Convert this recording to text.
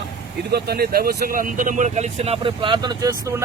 ఇదిగో తండ్రి, దైవ సేవకులు అందరం కూడా కలిసి నా ప్రార్థన చేస్తూ.